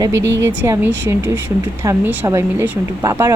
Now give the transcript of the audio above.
বেরিয়ে গেছি আমি, সন্টু, সন্টুর ঠাম্মি সবাই মিলে সন্টুর পাপার।